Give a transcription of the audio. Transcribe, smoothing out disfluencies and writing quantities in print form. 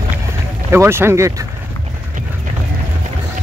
Evershine gate.